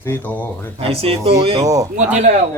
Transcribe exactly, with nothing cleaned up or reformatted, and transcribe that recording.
สี่โต ให้สี่ตัวเอง งวดที่แล้ว